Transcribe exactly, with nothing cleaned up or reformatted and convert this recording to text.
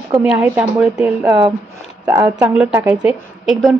कमी आहे, त्यामुळे तेल चांगलं टाकायचं आहे. एक दोन.